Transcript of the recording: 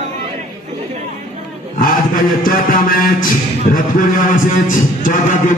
आज का ये चौथा मैच रतकुड़िया वर्सेस चौथा के।